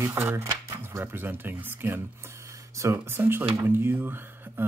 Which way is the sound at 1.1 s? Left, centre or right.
Right.